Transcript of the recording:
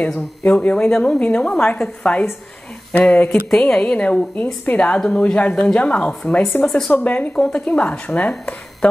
Mesmo. Eu ainda não vi nenhuma marca que faz, que tem aí, né, o inspirado no Jardin de Amalfi. Mas se você souber, me conta aqui embaixo, né? Então,